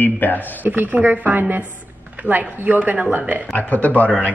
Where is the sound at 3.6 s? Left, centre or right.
Left.